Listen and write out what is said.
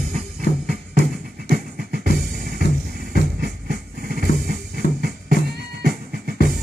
(no speech)